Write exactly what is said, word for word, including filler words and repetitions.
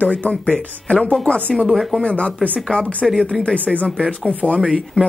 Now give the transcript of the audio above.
e oito amperes. Ela é um pouco acima do recomendado para esse cabo, que seria trinta e seis amperes, conforme aí